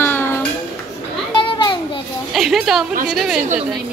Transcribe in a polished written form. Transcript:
Hamburgere benzedi. Evet, hamburgere benzedi.